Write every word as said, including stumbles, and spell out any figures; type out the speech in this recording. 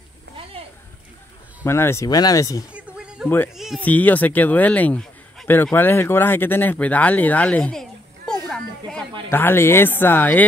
Buena Bessy, buena Bessy. Bu- sí, yo sé que duelen. Pero ¿cuál es el coraje que tenés? Pues dale, dale. Pura mujer. Dale, esa, esa.